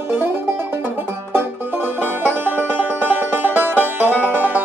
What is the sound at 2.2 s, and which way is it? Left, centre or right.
Music, right.